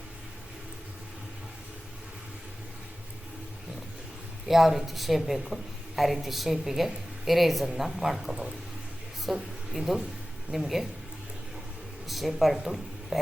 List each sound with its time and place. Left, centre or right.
4.4 s a woman's voice: centre
12.0 s a woman's voice: centre